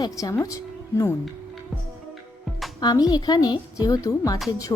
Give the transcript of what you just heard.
1 চামচ নুন। আমি এখানে যেহেতু মাছের ঝোল।